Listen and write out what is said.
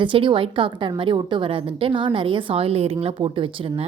இந்த செடி ஒயிட் காக்கட்டான் மாதிரி ஒட்டு வராதுன்ட்டு நான் நிறைய சாயில் லேயரிங்லாம் போட்டு வச்சுருந்தேன்.